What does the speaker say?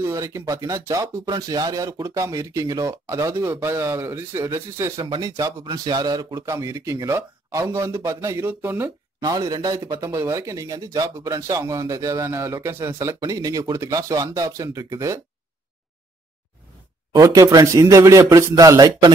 வரைக்கும் பாத்தீங்கன்னா job preference யார் யார் கொடுக்காம இருக்கீங்களோ, அதாவது ரெஜிஸ்ட்ரேஷன் பண்ணி ஜாப் ப்ரிஃபரன்ஸ் யார் யார் கொடுக்காம இருக்கீங்களோ அவங்க வந்து பாத்தீங்கன்னா 21/4/2019 வரைக்கும் நீங்க வந்து ஜாப் ப்ரிஃபரன்ஸ் அவங்க அந்த தேவையான லொகேஷன் செலக்ட் பண்ணி நீங்க கொடுத்துக்கலாம். ஸோ அந்த ஆப்ஷன் இருக்குது. ஓகே ஃப்ரெண்ட்ஸ், இந்த வீடியோ பிடிச்சிருந்தா லைக் பண்ணுங்க.